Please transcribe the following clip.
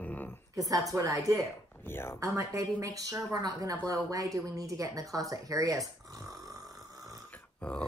Because that's what I do. Yeah. I'm like, baby, make sure we're not going to blow away. Do we need to get in the closet? Here he is.